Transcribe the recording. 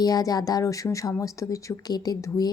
পেঁয়াজ, আদা, রসুন সমস্ত কিছু কেটে ধুয়ে।